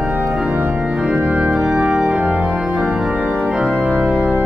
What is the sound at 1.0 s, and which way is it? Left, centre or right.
Organ, centre.